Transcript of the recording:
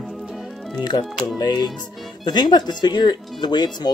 Then you got the legs. The thing about this figure, the way it's molded.